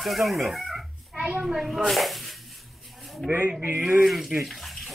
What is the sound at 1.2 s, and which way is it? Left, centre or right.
Speech, centre.